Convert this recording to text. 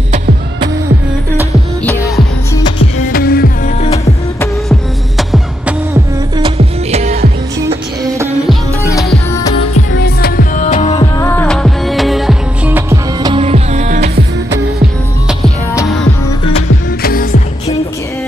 Yeah, I can't get enough. Yeah, I can't get enough of your love. Give me some more of it. I can't get enough. Yeah, 'cause I can't get.